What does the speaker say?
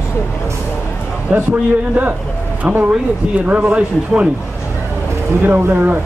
That's where you end up. I'm going to read it to you in Revelation 20. Let me get over there right.